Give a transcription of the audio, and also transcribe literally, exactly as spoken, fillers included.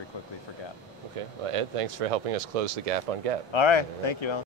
Quickly for Gap. Okay. Well, Ed, thanks for helping us close the gap on Gap. All right. Thank you, Alan.